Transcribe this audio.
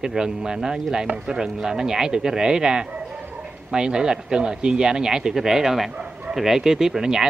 Cái rừng mà nó với lại một cái rừng là nó nhảy từ cái rễ ra. Mai Yên Thủy là đặc trưng là chuyên gia nó nhảy từ cái rễ ra các bạn, cái rễ kế tiếp rồi nó nhảy.